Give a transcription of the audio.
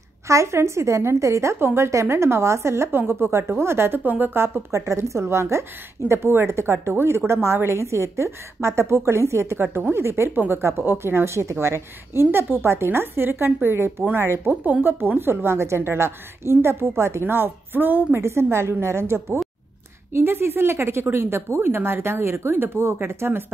Hi friends, இது என்னன்னு தெரியுதா? பொங்கல் டைமில் நம்ம வாசலில் பொங்க பூ கட்டுவோம். அதாவது பொங்க காப்பு கட்டுறதுன்னு சொல்லுவாங்க. இந்த பூவை எடுத்து கட்டுவோம். இது கூட மாவிலையும் சேர்த்து மற்ற பூக்களையும் சேர்த்து கட்டுவோம். இது பேர் பொங்க காப்பு. ஓகே, நான் விஷயத்துக்கு வரேன். இந்த பூ பார்த்தீங்கன்னா சிறுகண் பீழை பூன்னு அழைப்போம், பொங்க பூன்னு சொல்லுவாங்க ஜென்ரலாக. இந்த பூ பார்த்தீங்கன்னா அவ்வளோ மெடிசன் வேல்யூ நிறைஞ்ச பூ. இந்த சீசனில் கிடைக்கக்கூடிய இந்த பூ இந்த மாதிரி தாங்க இருக்கும். இந்த பூவை கிடைச்சா மிஸ்